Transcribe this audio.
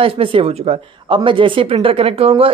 इसमें सेव हो चुका है। अब मैं जैसे ही प्रिंटर कनेक्ट करूंगा।